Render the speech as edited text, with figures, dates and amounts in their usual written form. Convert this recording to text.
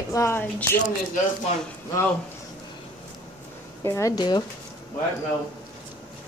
Lodge. You don't deserve one. No. Yeah, I do. What? No.